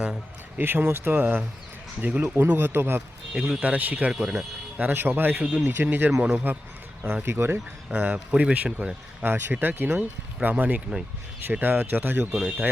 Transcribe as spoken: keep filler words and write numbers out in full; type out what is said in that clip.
এই সমস্ত যেগুলো অনুগত ভাব, এগুলো তারা স্বীকার করে না। তারা সবাই শুধু নিজের নিজের মনোভাব কী করে পরিবেশন করে, আর সেটা কি নয়, প্রামাণিক নয়, সেটা যথাযোগ্য নয়। তাই।